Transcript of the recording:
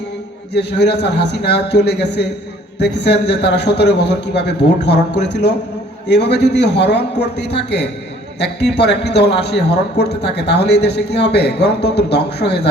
যে স্বৈরাচার হাসিনা চলে গেছে, দেখেছেন যে তারা 17 বছর কিভাবে ভোট হরণ করেছিল। এভাবে যদি হরণ করতেই থাকে, একটির পর একটি দল আসে হরণ করতে থাকে, তাহলে এই দেশে কি হবে? গণতন্ত্র ধ্বংস হয়ে যাবে।